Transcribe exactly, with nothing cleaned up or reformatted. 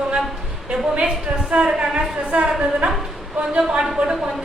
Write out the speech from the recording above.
எப்போவுமே ஸ்ட்ரெஸ்ஸாக இருக்காங்க, ஸ்ட்ரெஸ்ஸாக இருந்ததுன்னா கொஞ்சம் பாட்டு போட்டு கொஞ்சம்.